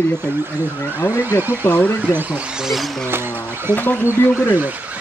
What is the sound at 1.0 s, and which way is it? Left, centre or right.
Speech, left.